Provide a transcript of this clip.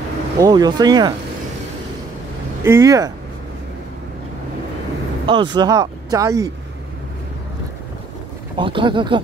哦，有声音啊！1月20号嘉义。哦，快快快！